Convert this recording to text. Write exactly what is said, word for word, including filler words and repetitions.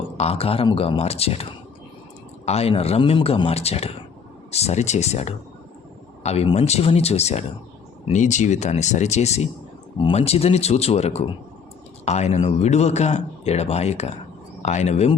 ఆకారముగా మార్చాడు. ఆయన రమ్యముగా మార్చాడు, సరిచేశాడు. అవి మంచివని చూశాడు. నీ జీవితాన్ని సరిచేసి మంచిదని చూచు వరకు ఆయనను విడువక, ఎడబాయక ఆయన వెంబ.